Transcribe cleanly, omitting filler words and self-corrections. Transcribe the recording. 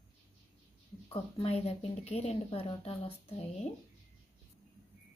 ఒక కప్పు మైదా పిండికి 2 పరోటాలు వస్తాయి.